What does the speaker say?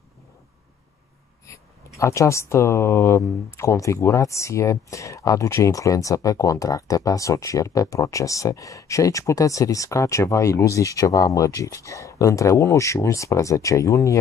Această configurație aduce influență pe contracte, pe asocieri, pe procese și aici puteți risca ceva iluzii și ceva amăgiri. Între 1 și 11 iunie.